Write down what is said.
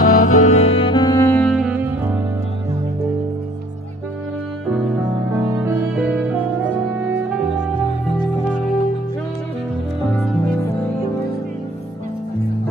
(no speech)